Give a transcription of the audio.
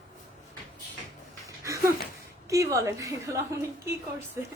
কি বলেন এগুলো, উনি কি করছে?